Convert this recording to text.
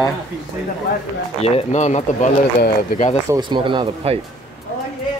Yeah, no, not the butler. The guy that's always smoking out of the pipe. Oh, yeah.